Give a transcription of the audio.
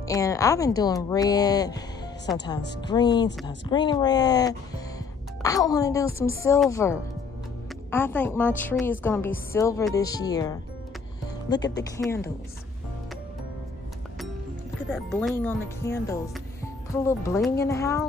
And I've been doing red, sometimes green, sometimes green and red. I want to do some silver. I think my tree is going to be silver this year. Look at the candles. Look at that bling on the candles. Put a little bling in the house.